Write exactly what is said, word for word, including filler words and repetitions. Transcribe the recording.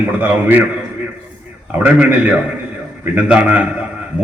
കൊടുത്താൽ അവൻ വീഴും. അവിടെ വീണില്ലയോ? പിന്നെന്താണ്?